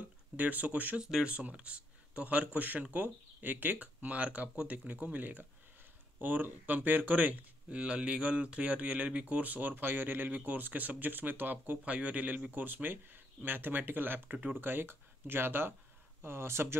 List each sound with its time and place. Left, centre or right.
0.4 s speech: right
1.0 s speech: centre
7.8 s speech: centre
14.6 s speech: right